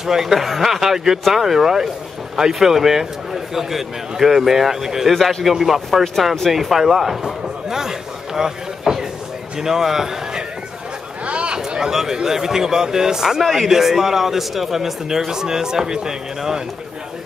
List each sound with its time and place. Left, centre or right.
0.0 s a man's voice: centre
5.1 s speech: centre
5.4 s a man's voice: centre
11.2 s a sound: right
11.9 s a man's voice: centre